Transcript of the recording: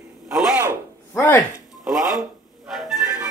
Hello? Fred! Hello?